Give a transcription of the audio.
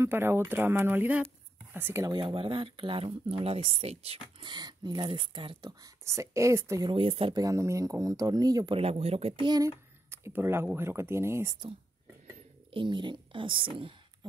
Para otra manualidad, así que la voy a guardar, claro, no la desecho ni la descarto. Entonces esto yo lo voy a estar pegando, miren, con un tornillo por el agujero que tiene y por el agujero que tiene esto. Y miren, así.